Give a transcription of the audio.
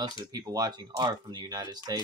Most of the people watching are from the United States.